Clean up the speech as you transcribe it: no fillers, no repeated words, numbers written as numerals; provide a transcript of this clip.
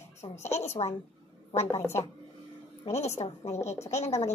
So, si n is 1, 1 pa rin siya. When n is 2, naging 8. So, kailan ba maging